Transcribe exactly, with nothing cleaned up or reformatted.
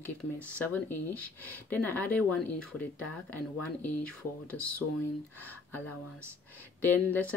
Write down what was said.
Give me seven inch. Then I added one inch for the tag and one inch for the sewing allowance. Then let's.